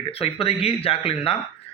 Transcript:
So இப்போதைக்கு Jacqueline தான்.